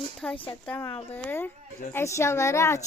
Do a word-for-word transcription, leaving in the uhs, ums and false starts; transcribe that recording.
Taşak'tan aldığı eşyaları aç.